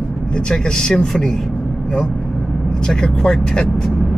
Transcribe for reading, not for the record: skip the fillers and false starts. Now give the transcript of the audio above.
It's like a symphony, you know? It's like a quartet.